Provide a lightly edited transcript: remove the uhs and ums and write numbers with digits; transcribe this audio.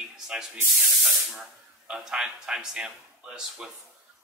It's nice when you can hand a customer a timestamp list with